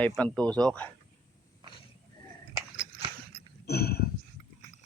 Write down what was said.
May pantusok.